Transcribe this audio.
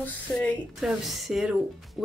Não sei. Travesseiro.